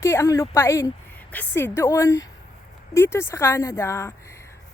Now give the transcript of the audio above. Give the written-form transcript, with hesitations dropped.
Ang lupain. Kasi doon, dito sa Canada,